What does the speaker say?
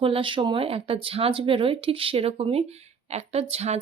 খোলার সময় একটা ঝাঁঝ বেরোয়, ঠিক সেরকমই একটা ঝাঁঝ।